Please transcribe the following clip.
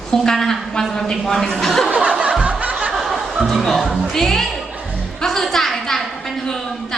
โครงการอาหารกลางวันสำหรับเด็กม.1 จริงเหรอ จริง ก็คือจ่ายเป็นเทอมจ่าย